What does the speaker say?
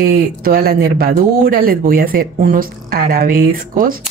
Toda la nervadura, les voy a hacer unos arabescos.